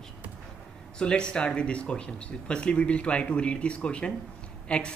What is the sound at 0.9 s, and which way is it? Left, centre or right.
Speech, centre.